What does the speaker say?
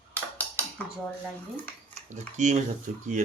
একটু জল লাগবে। কি মেশাচ্ছ কি?